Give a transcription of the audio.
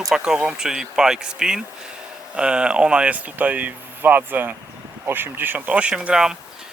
Szczupakową, czyli Pike Spin. Ona jest tutaj w wadze 88 gram.